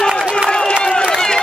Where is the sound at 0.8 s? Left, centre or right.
Left.